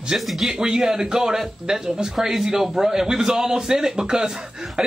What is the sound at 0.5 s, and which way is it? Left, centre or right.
Speech, centre.